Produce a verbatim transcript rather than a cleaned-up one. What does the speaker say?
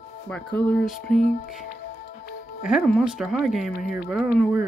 My color is pink. I had a Monster High game in here, but I don't know where.